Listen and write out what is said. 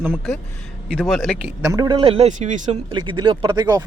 നമുക്ക് ഇതുപോലെ ലൈക്ക് നമ്മുടെ ഇവിടെയുള്ള എല്ലാ SUVസും ലൈക്ക് ഇതിൽ അപ്പുറത്തേക്ക് ഓഫ്.